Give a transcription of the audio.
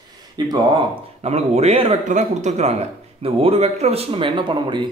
இப்போ நம்மளுக்கு ஒரே ஒரு வெக்டர் தான் கொடுத்துருக்குறாங்க. இந்த ஒரு வெக்டரை வச்சு நம்ம என்ன பண்ண முடியும்?